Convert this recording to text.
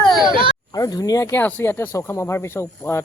আৰু ধুনীয়াকৈ আছোঁ ইয়াতে চৌখাম অভাৰ ব্ৰিজৰ।